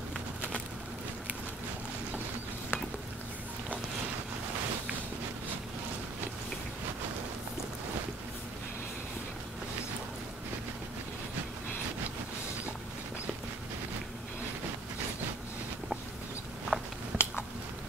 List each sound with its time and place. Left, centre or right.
16.7 s biting: centre
17.1 s biting: centre